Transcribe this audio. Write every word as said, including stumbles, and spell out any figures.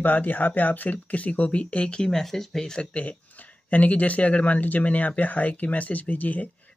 बाद यहाँ पे आप सिर्फ किसी को भी एक ही मैसेज भेज सकते हैं। यानी कि जैसे अगर मान लीजिए मैंने यहाँ पे हाई की मैसेज भेजी है।